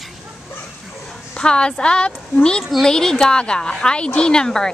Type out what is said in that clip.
Paws up, meet Lady Gaga, ID number.